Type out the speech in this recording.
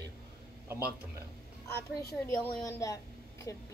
A month from now. I'm pretty sure the only one that could